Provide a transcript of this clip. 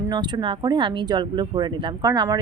নষ্ট না করে আমি জলগুলো ভরে নিলাম, কারণ আমার।